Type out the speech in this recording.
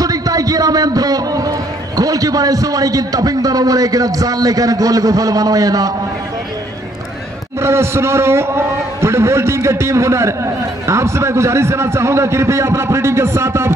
Shooting ताई की Ramendra goalkeeper ऐसो वाली की तपिंग दरो मोरे के जाल लेकर गोल को फल मानो ना। सुनोरो फुटबॉल टीम के टीम हुनर, आपसे मैं गुजारिश करना चाहूंगा, कृपया अपना अपनी टीम के साथ आप।